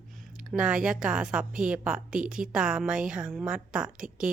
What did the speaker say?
nāyakā, sabbe patiṭṭhitā mayhaṃ matthake